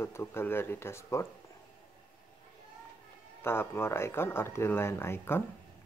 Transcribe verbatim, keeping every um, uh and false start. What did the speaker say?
Go to gallery dashboard, tap more icon or three line icon.